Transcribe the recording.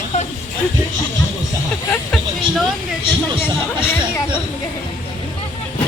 Loan देते सगळ्यांना, सगळ्यांनी या लोन घ्यायला.